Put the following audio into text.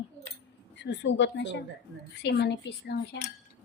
Susugat na siya. Sugat na. Kasi manipis lang siya.